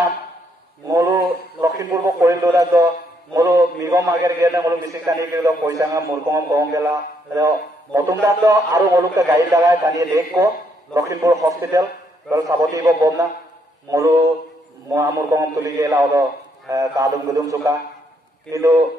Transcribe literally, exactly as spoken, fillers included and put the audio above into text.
Ngolu Lakhimpur bo koril doda do ngolu migom ager gene ngolu mising tani ke lo poisa nga murkongom kong gela motum da do aru ngolu ke গাড়ী লাগাই tani dekko Lakhimpur hospital bel saboti bo bomna ngolu murkongom tuli gela odo kadum gudum suka কিন্তু।